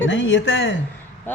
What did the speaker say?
नाही, येत आहे.